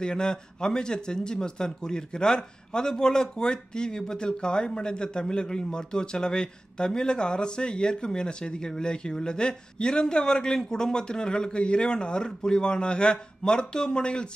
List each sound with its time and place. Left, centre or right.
0.0 s speech: left